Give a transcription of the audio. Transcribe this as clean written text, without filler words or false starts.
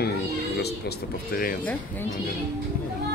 Просто повторяется. Да? Я ничего не знаю.